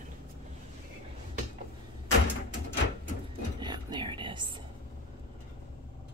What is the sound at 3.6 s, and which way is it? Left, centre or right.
Whispering, centre.